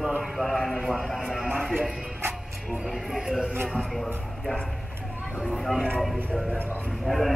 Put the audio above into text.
Allah Subhanahu wa Ta'ala masih memberi kita sihat walafiat. Sama-sama kita dapat menjalani.